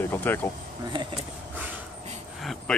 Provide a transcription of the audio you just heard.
Tickle, tickle. But